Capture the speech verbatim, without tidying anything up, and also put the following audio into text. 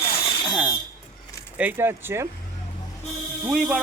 হ্যাঁ, এইটা হচ্ছে দুই বারো।